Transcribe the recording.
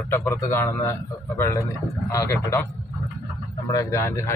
തൊട്ടപ്പുറത്ത് കാണുന്ന വെള്ള ആ കെട്ടിടം നമ്മുടെ ഗ്രാൻഡ്.